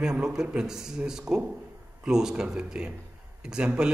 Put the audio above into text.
में हम लोग फिर पेरेंथेसिस को क्लोज कर देते हैं। एग्जाम्पल।